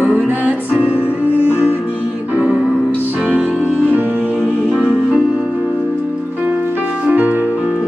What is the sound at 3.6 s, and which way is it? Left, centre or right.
Music, right.